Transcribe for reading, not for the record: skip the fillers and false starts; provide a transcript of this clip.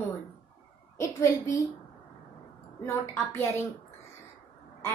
It will be not appearing.